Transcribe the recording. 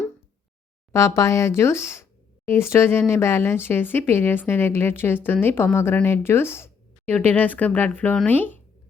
పాపాయ juice ఈస్ట్రోజన్ని balance చేసి పీరియడ్స్ని regulate చేస్తుంది. Pomegranate juice యూటిరస్కి blood ఫ్లోని.